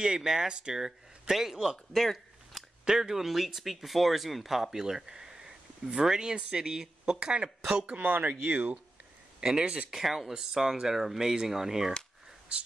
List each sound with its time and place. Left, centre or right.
0.0 s speech: centre
2.0 s a sound: centre
2.8 s speech: centre
8.1 s speech: right
9.4 s speech: centre
9.8 s speech: centre